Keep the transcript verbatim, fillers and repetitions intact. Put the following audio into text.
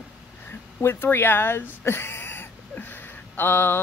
With three eyes. Um.